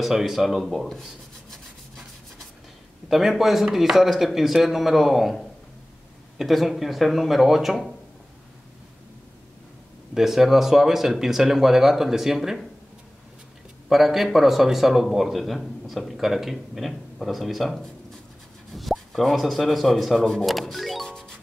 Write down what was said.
Suavizar los bordes. Y también puedes utilizar este pincel número, este es un pincel número 8 de cerdas suaves, el pincel lengua de gato, el de siempre. ¿Para qué? Para suavizar los bordes, ¿eh? Vamos a aplicar aquí, miren, para suavizar. Lo que vamos a hacer es suavizar los bordes.